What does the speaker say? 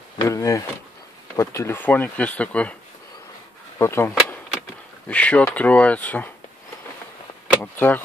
Вернее, под телефоник есть такой. Потом еще открывается. Вот так.